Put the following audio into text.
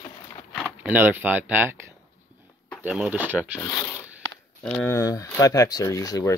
Another 5-pack. Demo Destruction. 5-packs are usually worth